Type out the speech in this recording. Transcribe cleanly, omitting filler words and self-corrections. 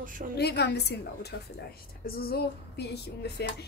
Red mal ein bisschen lauter vielleicht. Also so wie ich ungefähr.